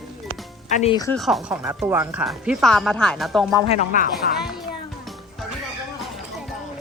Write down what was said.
อันนี้คือของของนาตวงค่ะ พี่ปามาถ่ายนาตวงมอบให้น้องหนาวค่ะ ได้ยัง